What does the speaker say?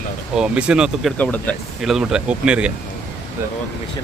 ಓ, machine ತುಕ್ಕಿಡ್ಕೊಬಿಡುತ್ತೆ ಇಳಿದ್ಬಿಟ್ರೆ ಉಪ್ಪು ನೀರಿಗೆ. Machine.